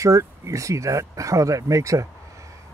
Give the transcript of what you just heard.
Shirt. You see that, how that makes a